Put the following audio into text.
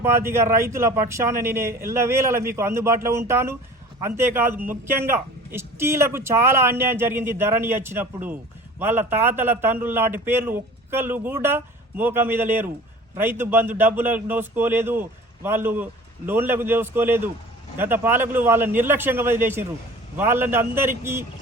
బాదిగా రైతుల పక్షాన నేను ఎల్లవేళలా మీకు అందుబాటులో ఉంటాను. అంతేకాదు, ముఖ్యంగా ఎస్టీలకు చాలా అన్యాయం జరిగింది ధరణి వచ్చినప్పుడు. వాళ్ళ తాతల తండ్రుల నాటి పేర్లు ఒక్కళ్ళు కూడా మోక మీద లేరు. రైతు బంధు డబ్బులకు నోసుకోలేదు, వాళ్ళు లోన్లకు నోసుకోలేదు. గత పాలకులు వాళ్ళ నిర్లక్ష్యంగా వదిలేసినారు. వాళ్ళని అందరికీ.